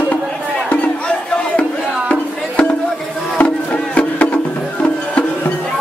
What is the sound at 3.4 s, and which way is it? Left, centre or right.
Music, left.